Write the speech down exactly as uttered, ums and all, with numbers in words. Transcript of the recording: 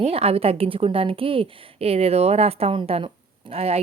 అవి తగ్గించుకోవడానికి ఏదేదో రాస్తూ ఉంటాను.